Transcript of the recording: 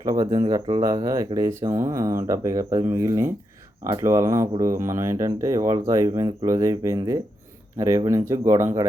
18 కట్టల దాకా ఇక్కడ వేసాము. 70 10 మిగిలినాయి. వాటి వలన ఇప్పుడు మనం ఏంటంటే ఇవాళతో అయిపోయింది, క్లోజ్ అయిపోయింది. రేపు నుంచి గోడం కాడ.